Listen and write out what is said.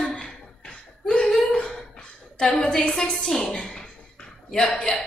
Woohoo! Done with day 16. Yep.